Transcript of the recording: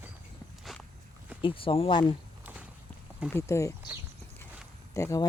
อีก2 วัน ของพี่เต้ย แต่ก็ว่า